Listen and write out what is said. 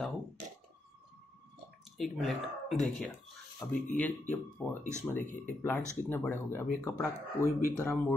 हूँ, एक मिनट देखिए। अभी ये इसमें देखिए ये प्लांट्स कितने बड़े हो गए। अभी ये कपड़ा कोई भी तरह मोड़।